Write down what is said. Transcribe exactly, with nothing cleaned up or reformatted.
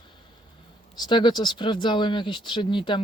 Z tego, co sprawdzałem jakieś trzy dni temu,